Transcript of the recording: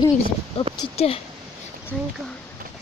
Up to the thank God.